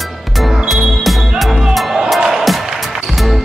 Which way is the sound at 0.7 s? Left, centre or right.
Centre.